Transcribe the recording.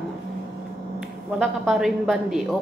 Wala ka pa rin bandi.